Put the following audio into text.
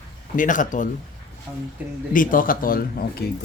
Hindi na katol. Ang Dito katol. Okay.